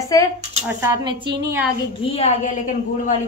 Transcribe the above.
ऐसे, और साथ में चीनी आ गई, घी आ गया, लेकिन गुड़ वाली।